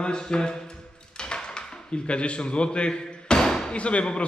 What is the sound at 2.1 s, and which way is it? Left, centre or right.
Speech, left.